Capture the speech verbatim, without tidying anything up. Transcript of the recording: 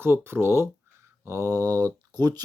프로 어, 고점.